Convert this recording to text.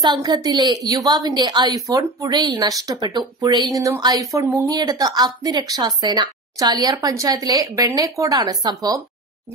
സംഘത്തിലെ യുവാവിന്റെ ഐഫോൺ പുഴയിൽ നഷ്ടപ്പെട്ടു. പുഴയിൽ നിന്നും ഐഫോൺ മുങ്ങിയെടുത്ത അഗ്നിരക്ഷാസേന. ചാലിയാർ പഞ്ചായത്തിലെ വെണ്ണേക്കോടാണ് സംഭവം.